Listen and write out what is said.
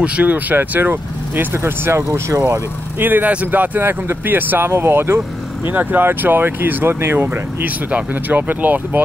Ugušili u šećeru, isto kao što se ja ugušio u vodi. Ili, ne znam, date nekom da pije samo vodu i na kraju čovek izgladni i umre. Isto tako, znači opet voda.